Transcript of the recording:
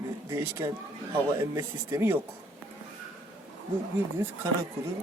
Değişken hava emme sistemi yok. Bu bildiğiniz kara kuru.